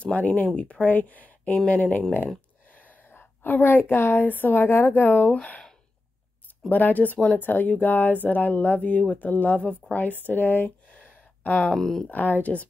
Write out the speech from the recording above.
Mighty name we pray. Amen and amen. All right, guys, so I gotta go. But I just want to tell you guys that I love you with the love of Christ today. I just